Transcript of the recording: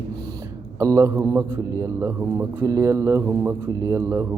اللهم اغفر لي، اللهم اغفر لي، اللهم اغفر لي، اللهم.